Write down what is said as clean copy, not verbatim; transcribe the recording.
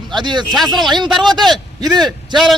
అది శాసనం అయిన తర్వాతే ఇది చేయాలని.